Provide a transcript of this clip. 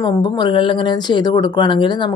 മുമ്പ് മുറികളിൽ ഇങ്ങനെ ചെയ്ത് കൊടുക്കുകയാണെങ്കിൽ നമുക്ക്